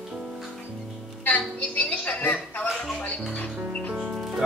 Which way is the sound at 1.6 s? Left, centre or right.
Left.